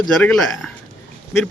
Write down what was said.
జరగలే. మీరు.